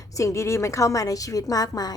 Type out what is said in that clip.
สิ่งดีๆมันเข้ามาในชีวิตมากมาย